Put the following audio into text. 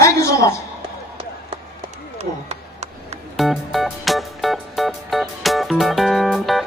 Thank you so much.